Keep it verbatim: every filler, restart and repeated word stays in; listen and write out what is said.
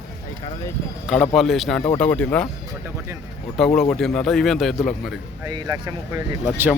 కడపాలు వేసిన అంటే ఒట్ట కొట్టినరా? కొట్టిండ్రు. ఒట్ట కూడా కొట్టినరట. ఇవెంత ఎద్దులకు మరి? అవి లక్ష ముప్పై వేలు. లక్ష.